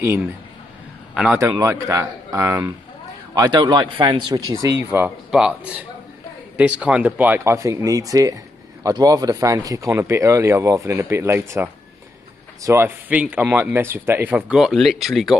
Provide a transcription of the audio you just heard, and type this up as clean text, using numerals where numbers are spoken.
In, and I don't like that. I don't like fan switches either, but this kind of bike I think needs it. I'd rather the fan kick on a bit earlier rather than a bit later. So I think I might mess with that. If I've literally got